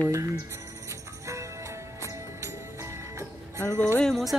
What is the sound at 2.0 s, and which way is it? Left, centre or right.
Music, right.